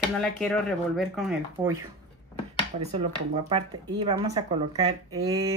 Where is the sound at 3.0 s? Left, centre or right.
Centre.